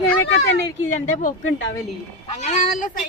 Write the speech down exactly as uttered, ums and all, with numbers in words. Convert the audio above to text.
ഇങ്ങനെയൊക്കെ തന്നെ എനിക്ക് എന്റെ പോക്ക് ഉണ്ടാവല്. അങ്ങനെയാണല്ലോ.